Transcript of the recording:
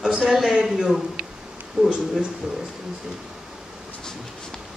Og så lagde de jo kursen østpå, jeg skal lige se.